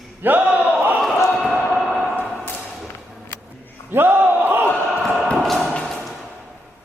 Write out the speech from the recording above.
Ya! Ya!